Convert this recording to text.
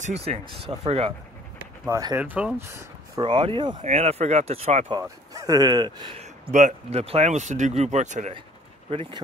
Two things I forgot. My headphones for audio, and I forgot the tripod. But the plan was to do group work today. Ready?